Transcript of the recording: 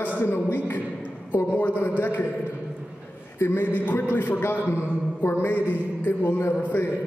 Less than a week or more than a decade. It may be quickly forgotten, or maybe it will never fade.